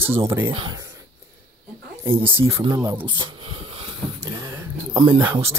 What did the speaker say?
Is over there. And you see from the levels. I'm in the house.